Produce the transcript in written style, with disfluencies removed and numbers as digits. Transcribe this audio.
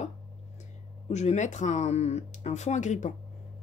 Où je vais mettre un fond agrippant.